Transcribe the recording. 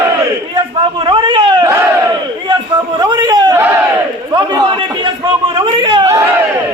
TS Babu ರವರಿಗೆ, TS Babu ರವರಿಗೆ, ಸ್ವಾಭಿಮಾನಿ ಟಿಎಸ್ ಬಾಬು ರವರಿಗೆ.